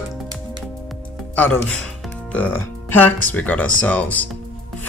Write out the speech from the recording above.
Out of the packs, we got ourselves